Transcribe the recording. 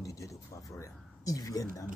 de Dieu de Florian. Ils viennent dans